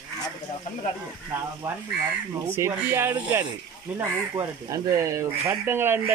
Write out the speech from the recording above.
செட்டியா இருக்காரு. அந்த பட்டங்களை.